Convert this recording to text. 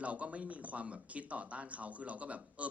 เราก็ไม่มีความแบบคิดต่อต้านเขาคือเราก็แบบเออ